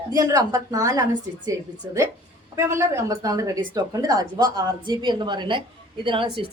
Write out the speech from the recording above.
ഇത് ഞാനൊരു 54 സ്റ്റിച്ച് ചെയ്യിപ്പിച്ചത്. അപ്പോൾ ഞാൻ 54 റെഡി സ്റ്റോക്ക് ഉണ്ട്. അജ്വ RGB എന്ന് പറയുന്നത് ഇതിനാണ് സ്റ്റിച്ച്.